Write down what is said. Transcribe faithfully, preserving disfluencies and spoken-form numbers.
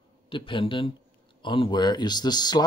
depending on where is the slice.